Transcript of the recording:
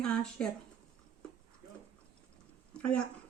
Asher. Kaya,